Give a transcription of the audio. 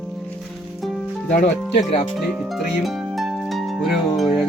ഇതാണ് ഒറ്റ ഗ്രാഫ്റ്റിൽ ഇത്രയും ഒരു.